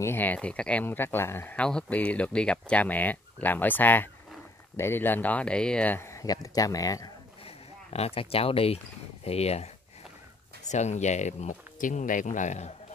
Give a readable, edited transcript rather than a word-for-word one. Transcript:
Nghỉ hè thì các em rất là háo hức được đi gặp cha mẹ làm ở xa để đi lên đó để gặp cha mẹ. Đó, các cháu đi thì Sơn về một chuyến đây cũng là.